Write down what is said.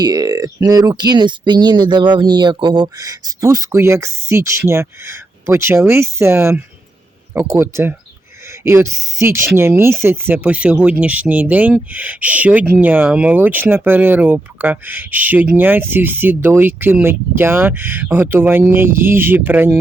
Ні руки, ні спині не давав ніякого спуску, як з січня почалися окоти. І от з січня місяця по сьогоднішній день щодня молочна переробка, щодня ці всі дойки, миття, готування їжі, прання.